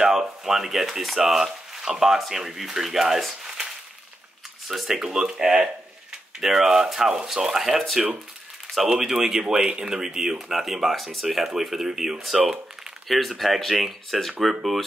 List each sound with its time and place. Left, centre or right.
0.0 s speech: centre
4.6 s speech: centre
8.8 s speech: centre
13.4 s speech: centre